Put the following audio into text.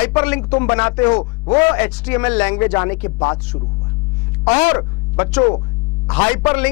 Hyperlink तुम बनाते हो वो HTML language आने के बाद शुरू हुआ। और बच्चों हाइपरलिंक।